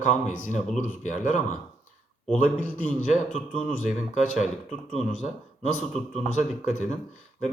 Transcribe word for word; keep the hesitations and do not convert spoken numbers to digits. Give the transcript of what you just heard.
Kalmayız, yine buluruz bir yerler ama olabildiğince tuttuğunuz evin kaç aylık tuttuğunuza, nasıl tuttuğunuza dikkat edin. Ve